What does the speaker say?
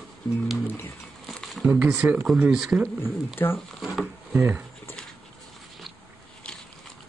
Ma gis kullu iskr? Ntta. Ih.